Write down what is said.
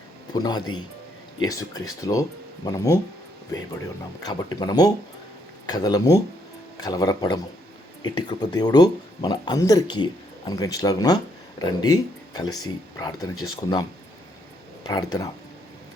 పునాది యేసుక్రీస్తులో మనము వేయబడి ఉన్నాము. కాబట్టి మనము కదలము, కలవరపడము. ఇట్టి కృప దేవుడు మన అందరికీ అనుగ్రహించలాగున రండి, కలిసి ప్రార్థన చేసుకుందాం. ప్రార్థన.